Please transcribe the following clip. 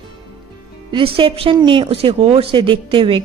Reception ने उसे गौर से देखते हुए।